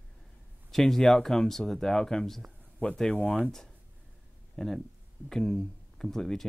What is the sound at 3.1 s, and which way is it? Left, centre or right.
Speech, left.